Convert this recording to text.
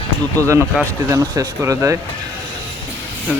দ্রুত যেন কাজটি যেন শেষ করে দেয়।